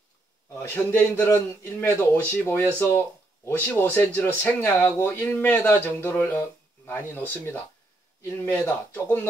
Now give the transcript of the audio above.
현대인들은 1m 55에서 55cm로 생략하고 1m 정도를 많이 놓습니다. 1m 조금.